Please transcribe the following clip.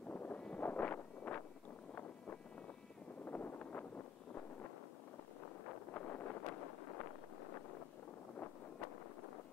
(no speech)